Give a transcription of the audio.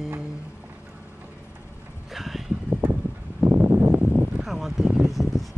Kai. How I wan take reason this?